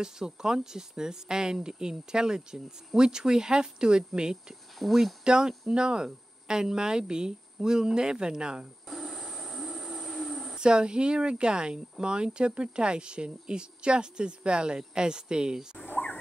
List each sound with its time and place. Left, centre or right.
0.0 s speech: centre
4.8 s speech: centre
5.2 s a sound: centre
5.7 s speech: right
8.8 s a sound: centre
10.5 s speech: right